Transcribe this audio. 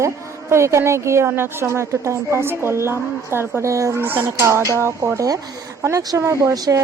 তো এখানে গিয়ে অনেক সময় একটু টাইম পাস করলাম, তারপরে এখানে খাওয়া দাওয়া করে অনেক সময় বসে।